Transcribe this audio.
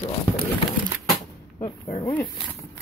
Draw put it down. Oh, there it went.